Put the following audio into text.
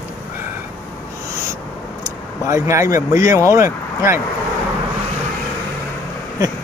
បាយថ្ងៃមានមីបងប្អូនថ្ងៃ។